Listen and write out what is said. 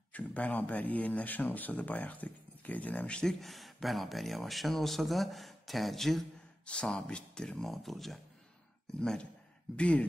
Çünki bərabər yeyinləşən olsa da, bayaq da qeyd eləmişdik, bərabər yavaşlayan olsa da təcil sabitdir modulca. Deməli, 1.